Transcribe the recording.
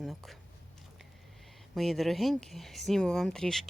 Мої дорогенькі, зніму вам трішки.